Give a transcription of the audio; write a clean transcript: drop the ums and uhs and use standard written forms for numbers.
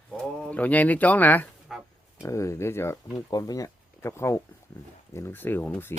ผม ตัวใหญ่นี่จ้องนะ ครับ เออ เดี๋ยวจะหื้อก่อนไปเนี่ย กับข้าว เดี๋ยวหนังสือของลุงศรี